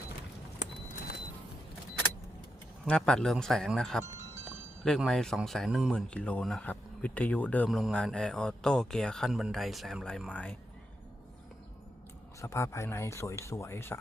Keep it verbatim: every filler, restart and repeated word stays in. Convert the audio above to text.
หน้าปัดเรืองแสงนะครับ เลขไมล์สองแสนหนึ่งหมื่นกิโลนะครับ วิทยุเดิมโรงงานแอร์ออโต้เกียร์ขั้นบันไดแซมลายไม้ สภาพภายในสวยๆสะ